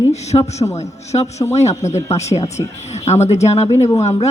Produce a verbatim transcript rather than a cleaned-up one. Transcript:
সব সময় সব সময় আপনাদের পাশে আছি, আমাদের জানাবেন এবং আমরা।